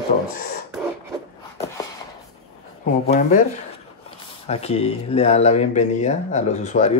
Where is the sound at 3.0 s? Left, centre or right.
Left.